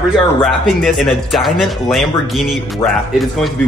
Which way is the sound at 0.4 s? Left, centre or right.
Centre.